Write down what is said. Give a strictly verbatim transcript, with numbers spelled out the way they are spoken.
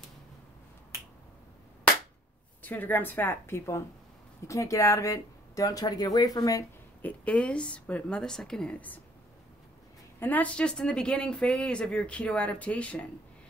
two hundred grams fat, people. You can't get out of it. Don't try to get away from it. It is what it mother second is. And that's just in the beginning phase of your keto adaptation.